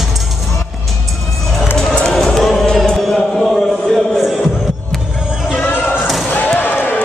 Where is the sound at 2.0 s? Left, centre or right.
Centre.